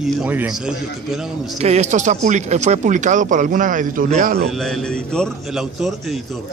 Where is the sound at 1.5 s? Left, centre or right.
Right.